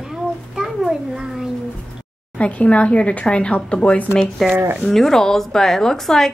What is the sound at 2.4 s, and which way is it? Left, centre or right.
Speech, left.